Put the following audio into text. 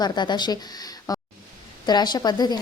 करतात असे. तर अशा पद्धतीने.